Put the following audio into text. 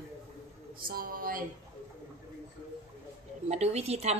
ซอย มาดูวิธีทำ